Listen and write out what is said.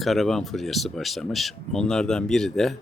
Karavan furyası başlamış. Onlardan biri de.